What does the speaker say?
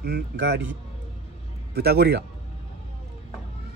ンガリ豚ゴリラ。